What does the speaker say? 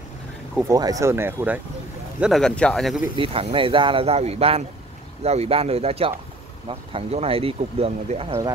Khu phố Hải Sơn này, khu đấy rất là gần chợ nha quý vị. Đi thẳng này ra là ra ủy ban rồi ra chợ. Đó, thẳng chỗ này đi cục đường rẽ là ra.